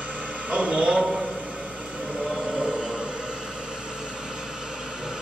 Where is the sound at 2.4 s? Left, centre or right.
Right.